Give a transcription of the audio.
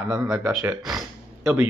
Nothing like that shit. It'll be